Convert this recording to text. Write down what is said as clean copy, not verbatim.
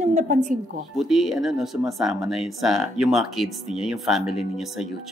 Yung napansin ko. Buti, ano, no, sumasama na yun sa yung mga kids niyo, yung family niyo sa YouTube.